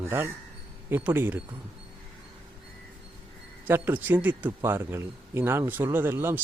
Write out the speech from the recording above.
என்றால் எப்படி இருக்கும்? சற்று சிந்தித்து பாருங்கள். நான் சொல்வதெல்லாம்.